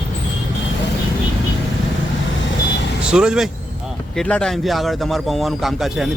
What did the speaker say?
સુરજભાઈ, કેટલા ટાઈમથી આગળ તમારું પૌવાનું કામકાજ છે? એની